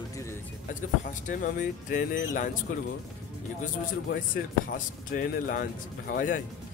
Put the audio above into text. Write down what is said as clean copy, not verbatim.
রুটি রয়েছে। আজকে ফার্স্ট টাইম আমি ট্রেনে লাঞ্চ করব। 21 বছর বয়সে ফার্স্ট ট্রেনে লাঞ্চ, ভাবা যায়?